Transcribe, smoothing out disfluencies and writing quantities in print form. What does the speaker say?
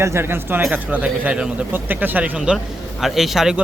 ঝাড়খান স্টোনে কাজ করা থাকবে শাড়িটার মধ্যে। প্রত্যেকটা শাড়ি সুন্দর। আর এই শাড়িগুলো।